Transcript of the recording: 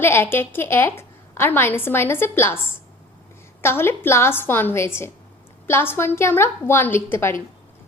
এক একে এক আর মাইনাসে মাইনাসে প্লাস, তাহলে +1 হয়েছে। +1কে আমরা 1 লিখতে পারি।